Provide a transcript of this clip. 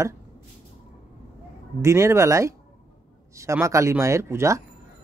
দিনের বেলায় শ্যামা কালী মায়ের পূজা।